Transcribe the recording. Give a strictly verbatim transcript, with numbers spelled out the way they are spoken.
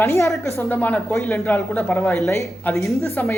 தனியாருக்கு சொந்தமான கோயில் என்றால் கூட பரவாயில்லை, அது இந்து சமய.